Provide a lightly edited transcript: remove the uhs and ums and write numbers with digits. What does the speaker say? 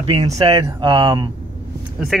Being said, let's take